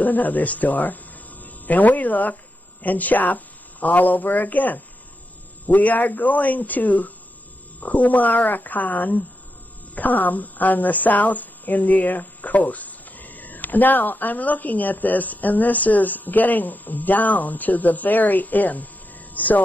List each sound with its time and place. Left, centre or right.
0.0 s a woman's voice: left